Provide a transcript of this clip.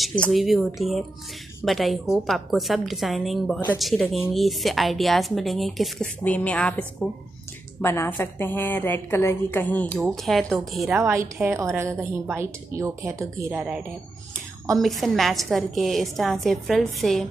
की हुई भी होती है। But I hope आपको सब डिज़ाइनिंग बहुत अच्छी लगेंगी, इससे आइडियाज़ मिलेंगे किस किस वे में आप इसको बना सकते हैं। रेड कलर की कहीं योक है तो घेरा वाइट है, और अगर कहीं वाइट योक है तो घेरा रेड है। और mix and match करके इस तरह से फ्रिल से।